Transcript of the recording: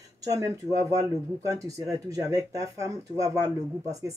Toi-même, tu vas voir le goût quand tu serais toujours avec ta femme, tu vas voir le goût parce que.